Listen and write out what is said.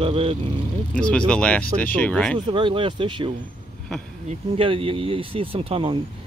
Of it, and this was the last issue, cool. Right? This was the very last issue. Huh. You can get it. You see it sometime on.